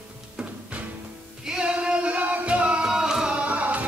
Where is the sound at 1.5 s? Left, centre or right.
Centre.